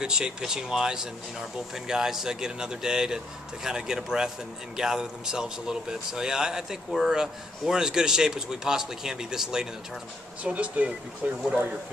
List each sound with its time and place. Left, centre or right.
0.0 s speech: centre
10.4 s speech: right